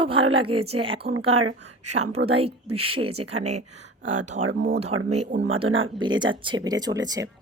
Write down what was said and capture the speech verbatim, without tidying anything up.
ভালো লাগে যে এখনকার সাম্প্রদায়িক বিশ্বে যেখানে ধর্ম ধর্মে উন্মাদনা বেড়ে যাচ্ছে, বেড়ে চলেছে।